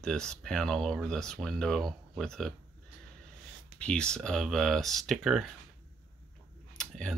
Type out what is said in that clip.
This panel over this window with a piece of a sticker, and